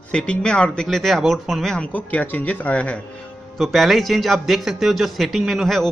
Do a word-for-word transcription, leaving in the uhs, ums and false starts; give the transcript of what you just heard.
Setting में और देख लेते हैं अबाउट फोन में हमको क्या चेंजेस आया है। तो पहले ही चेंज आप देख सकते हो, जो सेटिंग मेनू है वो।